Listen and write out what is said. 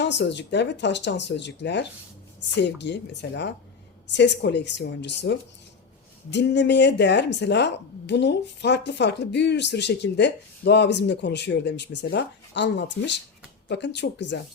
Sözcükler ve taştan sözcükler. Sevgi mesela, ses koleksiyoncusu, dinlemeye değer mesela, bunu farklı farklı bir sürü şekilde doğa bizimle konuşuyor demiş mesela, anlatmış. Bakın çok güzel.